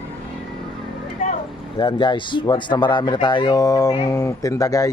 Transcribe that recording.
Yan guys, once na marami na tayong tinda guys.